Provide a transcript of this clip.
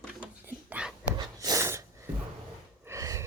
됐다.